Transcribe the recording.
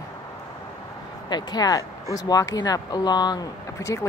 That cat was walking up along a particular